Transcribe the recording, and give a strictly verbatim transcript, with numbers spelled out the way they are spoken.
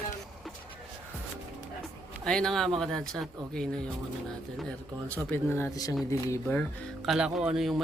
Ayun na nga mga kadadsat, okay na yung ano natin, aircon. So pwede na natin siyang i-deliver. Kala ko ano yung